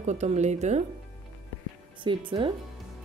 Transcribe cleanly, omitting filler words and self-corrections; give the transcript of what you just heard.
கொத்தமல்லி இது சீட்ஸு.